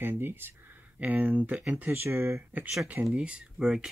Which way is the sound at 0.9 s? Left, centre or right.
Right.